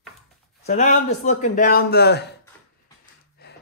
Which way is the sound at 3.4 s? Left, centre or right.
Left.